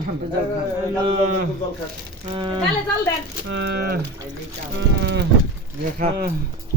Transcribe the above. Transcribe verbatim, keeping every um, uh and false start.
গালে জল দেন। খা।